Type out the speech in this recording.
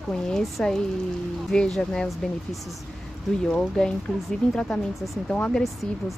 Conheça e veja, né, os benefícios do yoga, inclusive em tratamentos assim tão agressivos.